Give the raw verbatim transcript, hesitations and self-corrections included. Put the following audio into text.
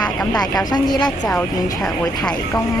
咁但係救生衣呢，就現場會提供。